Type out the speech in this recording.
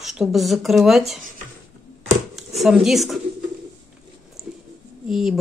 Чтобы закрывать сам диск. И